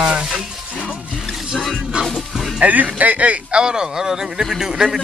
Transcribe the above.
Hey, hold on. Let me do.